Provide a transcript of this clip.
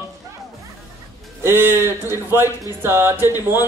To invite Mr. Teddy Mwanza.